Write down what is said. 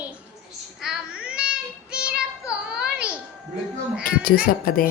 കിച്ചൂസ് അപ്പം.